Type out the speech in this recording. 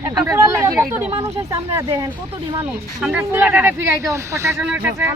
আমরা কতটি মানুষ আছে আপনারা দেখেন, কতটি মানুষ। আমরা পোলাটারে ফিরাই দেন প্রশাসনের কাছে।